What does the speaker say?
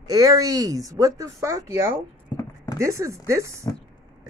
Aries, what the fuck, yo? This.